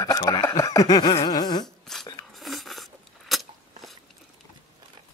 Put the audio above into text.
不错了。